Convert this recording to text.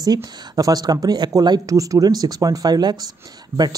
See the first company, Ecolite, 2 students, 6.5 lakhs.